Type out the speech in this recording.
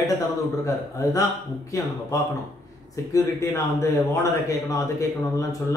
கேட்டை திறந்து விட்டுருக்காரு. அதுதான் முக்கியம், நம்ம பார்க்கணும். செக்யூரிட்டி நான் வந்து ஓனரை கேட்கணும், அதை கேட்கணும்லாம் சொல்ல.